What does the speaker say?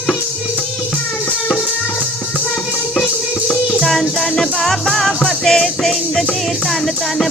دھن دھن بابا فتح سنگھ جی، دھن دھن۔